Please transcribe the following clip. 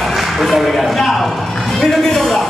Muito obrigado. Now, with a bit of luck.